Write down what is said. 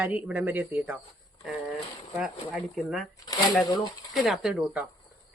ഇവിടം വരെ എത്തി കേട്ടോ. ഇപ്പൊ അടിക്കുന്ന ഇലകളും ഒക്കെ ഇതിനകത്ത് ഇടും കേട്ടോ.